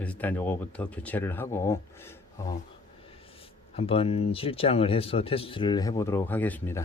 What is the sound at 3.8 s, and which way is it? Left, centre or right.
Speech, centre.